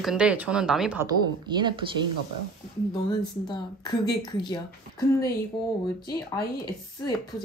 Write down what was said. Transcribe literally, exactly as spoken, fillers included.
근데 저는 남이 봐도 이엔에프제이인가 봐요. 너는 진짜 그게 극이야. 근데 이거 뭐지? 아이에스에프제이.